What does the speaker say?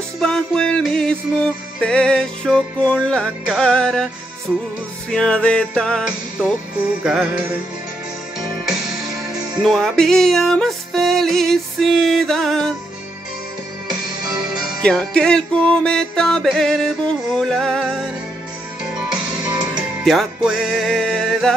Bajo el mismo techo con la cara sucia de tanto jugar. No había más felicidad que aquel cometa ver volar. ¿Te acuerdas?